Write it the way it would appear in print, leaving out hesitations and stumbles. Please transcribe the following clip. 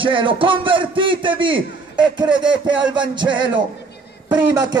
Convertitevi e credete al Vangelo prima che